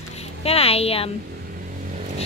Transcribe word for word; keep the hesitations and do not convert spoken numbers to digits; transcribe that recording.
Cái này.